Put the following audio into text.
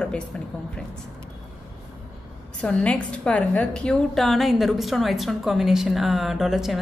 Place பண்ணிக்கோங்க friends. So next பாருங்கள், க்யூட்டான இந்த ruby stone white stone combination dollar chain.